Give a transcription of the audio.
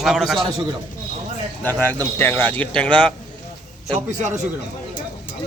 250 গ্রাম। দেখো একদম ট্যাংরা, আজকের ট্যাংরা। সব পিসে 250 গ্রাম।